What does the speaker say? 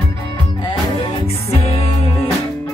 Elég szép.